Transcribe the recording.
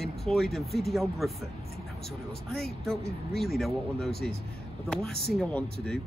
Employed a videographer. I think that was what it was. I don't even really know what one of those is. But the last thing I want to do